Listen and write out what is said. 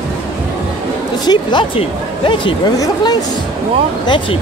They're cheap, they're cheap. They're cheap. Where was the other place? What? They're cheap.